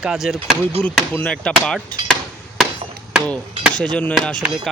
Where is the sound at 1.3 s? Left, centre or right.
Centre.